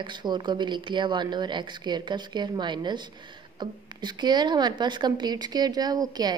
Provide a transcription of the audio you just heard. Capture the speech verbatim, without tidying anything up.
X four को भी लिख लिया one over x square का स्क्वायर माइनस, अब स्क्वायर हमारे पास कंप्लीट स्क्वायर जो है वो क्या है?